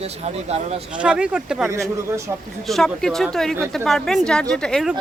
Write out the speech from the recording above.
শাড়ি, গারারা, সবই করতে পারবেন। শুরু করে সবকিছু সবকিছু তৈরি করতে পারবেন। যার যেটা এগুলো।